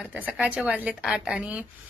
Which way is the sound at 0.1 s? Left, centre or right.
Right.